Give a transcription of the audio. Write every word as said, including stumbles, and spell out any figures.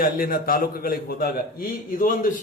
ಅಲ್ಲಿನ ತಾಲೂಕುಗಳಿಗೆ ಹೋದಾಗ ಈ ಇದು ಒಂದು.